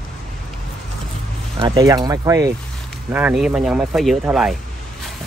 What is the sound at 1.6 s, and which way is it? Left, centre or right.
Speech, centre.